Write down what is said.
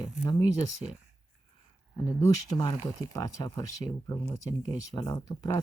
નમી જશે અને દુષ્ટ માર્ગોથી પાછા ફરશે, એવું પ્રભુ વચન કહે છે, વાલાઓ. તો.